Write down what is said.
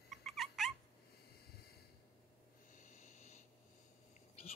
Just